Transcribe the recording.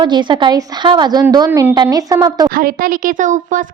रोजी सकाळी 6 वाजून 2 मिनिटांनी समाप्त. हरितालिकेचा उपवास.